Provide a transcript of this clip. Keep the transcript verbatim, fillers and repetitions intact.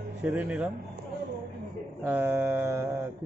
সেরে নিলাম।